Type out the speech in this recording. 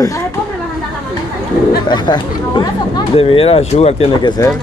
Entonces, ¿cómo me vas a andar la maleta ya? De veras, Sugar tiene que ser.